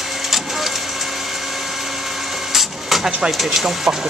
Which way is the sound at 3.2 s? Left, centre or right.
Centre.